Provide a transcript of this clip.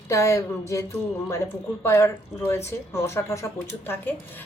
যেহেতু মানে পুকুর পাড় রয়েছে, মশা টশা প্রচুর থাকে।